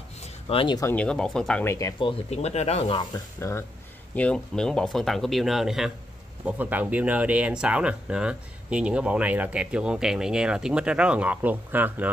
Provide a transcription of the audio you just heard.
Đó, như những cái bộ phân tầng này kẹp vô thì tiếng mic nó rất là ngọt nè. Đó. Như những bộ phân tầng của Pioneer này ha, bộ phân tầng Pioneer DN6 nè. Đó. Như những cái bộ này là kẹp vô con kèn này nghe là tiếng mic nó rất là ngọt luôn ha. Đó.